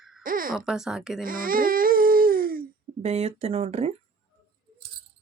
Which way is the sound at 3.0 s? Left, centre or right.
Right.